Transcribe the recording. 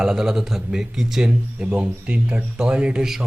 আলাদা আলাদা থাকবে, কিচেন এবং তিনটা টয়লেটের।